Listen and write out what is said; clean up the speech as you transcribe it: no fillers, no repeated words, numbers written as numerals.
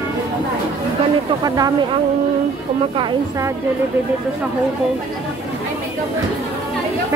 Ganito kadami ang kumakain sa Jollibee dito sa Hong Kong.